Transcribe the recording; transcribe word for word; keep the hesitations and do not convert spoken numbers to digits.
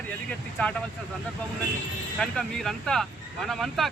ఎలుగెత్తి చాటవలసిన సందర్భం ఉన్నది. కనుక మీరంతా మనమంతా.